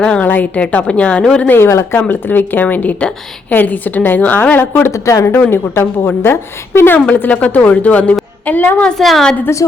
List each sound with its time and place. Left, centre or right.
0.0 s a woman's voice: centre
0.3 s a woman's voice: left
1.5 s a woman's voice: left
2.0 s a woman's voice: left
4.9 s speech: left
5.3 s a woman's voice: left
7.1 s a woman's voice: left
9.0 s a woman's voice: centre